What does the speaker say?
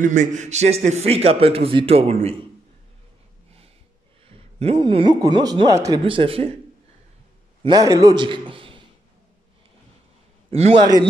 Lume și este frica pentru viitorul lui. Nu, nu, nu cunosc, nu ar trebui să fie. N-are logică. Nu are.